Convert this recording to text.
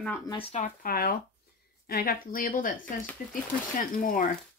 Out in my stockpile. And I got the label that says 50% more.